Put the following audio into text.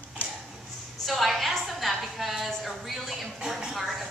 Yeah. So I asked them that because a really important part of